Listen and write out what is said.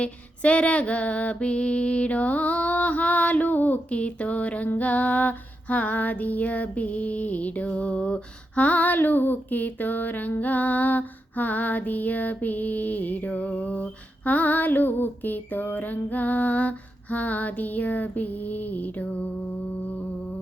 ಸೆರಗ ಬೀಡೋ, ಹಾಲು ಉಕ್ಕಿತೋ ರಂಗ ಹಾದಿಯ ಬೀಡೋ, ಹಾಲು ಉಕ್ಕಿತೋ ರಂಗ ಹಾದಿಯ ಬೀಡೋ, ಹಾಲು ಉಕ್ಕಿತೋ ರಂಗ ಹಾದಿಯ ಬೀಡೋ.